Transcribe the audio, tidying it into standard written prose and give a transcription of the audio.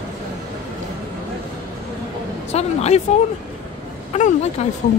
Is that an iPhone? I don't like iPhone.